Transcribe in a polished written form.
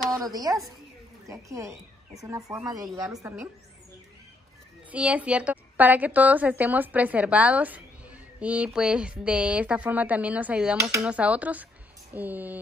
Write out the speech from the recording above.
Todos los días, ya que es una forma de ayudarlos también. Sí, es cierto, para que todos estemos preservados y pues de esta forma también nos ayudamos unos a otros.